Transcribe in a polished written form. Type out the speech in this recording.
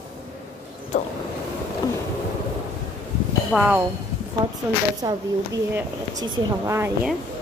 तो वाओ, बहुत सुंदर सा व्यू भी है और अच्छी सी हवा आ रही है।